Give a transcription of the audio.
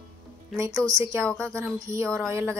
नहीं तो उससे क्या होगा, अगर हम घी और ऑयल लगा।